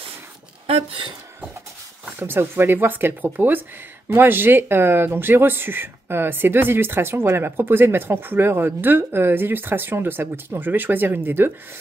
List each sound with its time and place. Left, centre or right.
2.1 s speech: right